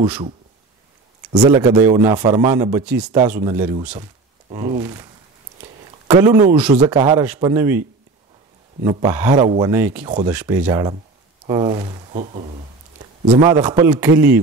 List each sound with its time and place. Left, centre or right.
1.3 s speech: centre
4.5 s speech: centre
6.0 s speech: centre
8.8 s speech: centre